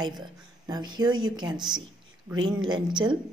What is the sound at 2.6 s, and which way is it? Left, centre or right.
Speech, centre.